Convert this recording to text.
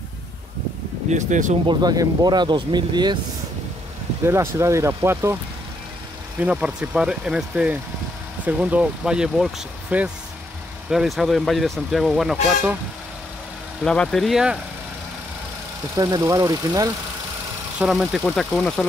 Y este es un Volkswagen Bora 2010 de la ciudad de Irapuato. Vino a participar en este segundo Valle Volks Fest realizado en Valle de Santiago, Guanajuato. La batería está en el lugar original, solamente cuenta con una sola.